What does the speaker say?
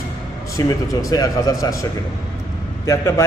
সীমিত চলছে, 1400 কিলো। তো একটা বাইক।